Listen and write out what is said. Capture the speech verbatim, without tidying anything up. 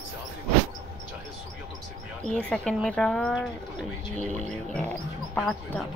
ये second mirror, ये है बाथटब।